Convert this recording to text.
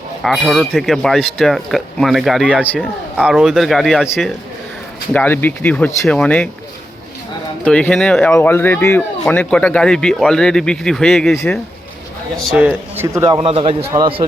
18 থেকে 22টা মানে গাড়ি আছে, আর ওদের গাড়ি আছে, গাড়ি বিক্রি হচ্ছে অনেক। তো এখানে অলরেডি অনেক কটা গাড়ি অলরেডি বিক্রি হয়ে গেছে। সে চিত্র আপনাদের কাছে সরাসরি।